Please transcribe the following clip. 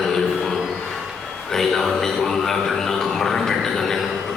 నైనా నీకు వందనాలు. నాకు మొర్ర పెట్టగా నేను.